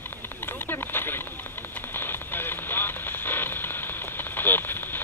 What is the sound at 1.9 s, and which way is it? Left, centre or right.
Radio, left.